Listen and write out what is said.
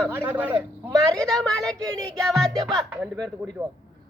மருத மலைக்கு நீங்க வந்து ரெண்டு பேர்த்து கூட்டிட்டு வா.